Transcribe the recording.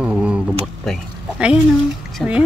Bubot pa eh. Ayan o. Ayan.